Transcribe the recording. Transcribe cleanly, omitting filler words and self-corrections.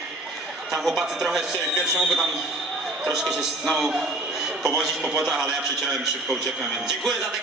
Tam chłopacy trochę jeszcze w pierwszym łuku tam troszkę się znowu powozić po płotach, ale ja przyciąłem i szybko uciekłem, więc dziękuję za te.